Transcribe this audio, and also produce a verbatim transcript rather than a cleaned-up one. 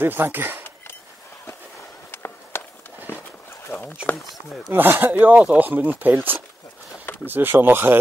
Danke. Der Hund schwitzt nicht. Na, ja, doch, mit dem Pelz. Ist ja schon noch heiß.